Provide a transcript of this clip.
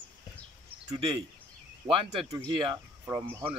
Today, wanted to hear from Honorable.